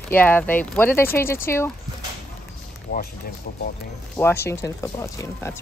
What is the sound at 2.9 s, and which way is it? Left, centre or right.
Speech, left.